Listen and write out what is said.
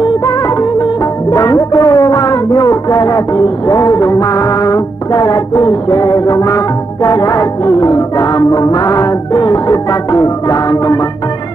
ડંકો વાગ્યો કરાચી શહેરમાં, કરાચી શહેરમાં, કરાચી ગામમાં, દેશ પાકિસ્તાનમાં.